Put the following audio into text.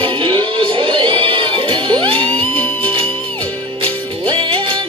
Well.